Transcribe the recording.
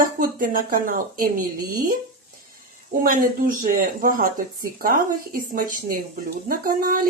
Заходьте на канал Емілі. У мене дуже багато цікавих і смачних блюд на каналі.